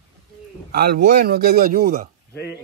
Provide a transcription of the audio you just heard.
Al bueno es que Dios ayuda. Sí.